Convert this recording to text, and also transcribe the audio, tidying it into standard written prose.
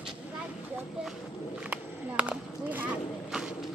You guys built this? No, we have it.